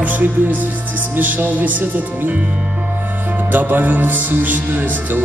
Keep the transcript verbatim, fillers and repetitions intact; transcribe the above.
Без вести смешал весь этот мир, добавил в сущность.